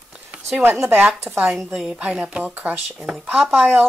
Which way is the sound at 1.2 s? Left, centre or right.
Right.